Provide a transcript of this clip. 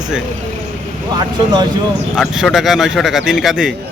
800 900। 800 টাকা 900 টাকা তিন কাঁধি।